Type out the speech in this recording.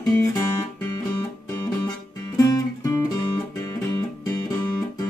(no speech)